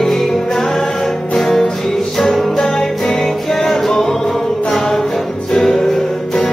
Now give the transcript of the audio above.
ยิ่งนักที่ฉันได้เพียงแค่มองตากับเธอ